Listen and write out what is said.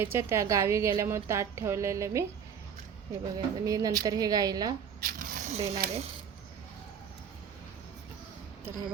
त्या गावी गेल्यामुळे ताट ठेवलेलं मी. हे बघा, मी नंतर हे गाईला देणार आहे. तर हे.